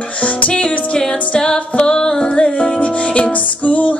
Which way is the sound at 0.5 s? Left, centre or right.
Left.